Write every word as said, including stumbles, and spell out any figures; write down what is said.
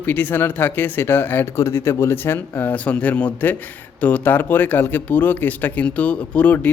Petitioner থাকে সেটা add করে দিতে বলেছেন সন্ধ্যের মধ্যে। তো তারপরে কালকে পুরো কেসটা কিন্তু পুরো।